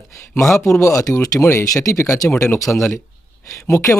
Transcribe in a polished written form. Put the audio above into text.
महापूर व अतिवृष्टीमुळे शेती पिकाचे मोठे नुकसान झाले. मुख्य.